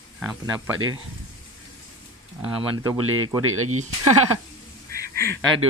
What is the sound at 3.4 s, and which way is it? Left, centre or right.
Speech, right.